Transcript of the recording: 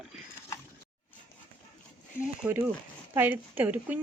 നമുക്കൊരു പഴുത്ത ഒരു കുഞ്ഞു.